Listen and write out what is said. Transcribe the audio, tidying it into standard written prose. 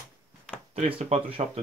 347.